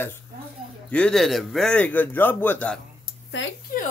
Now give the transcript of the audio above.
You did a very good job with that. Thank you.